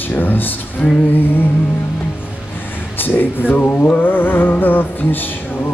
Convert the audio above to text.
Just breathe. Take the world off your shoulders.